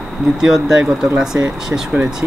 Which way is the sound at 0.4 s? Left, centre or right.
Centre.